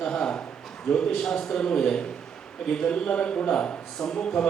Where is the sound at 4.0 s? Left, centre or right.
Centre.